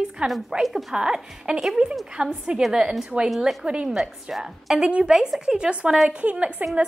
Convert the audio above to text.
Kind of break apart and everything comes together into a liquidy mixture. And then you basically just want to keep mixing this.